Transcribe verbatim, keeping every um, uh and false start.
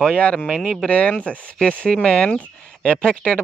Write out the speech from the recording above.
Where many brain specimens affected.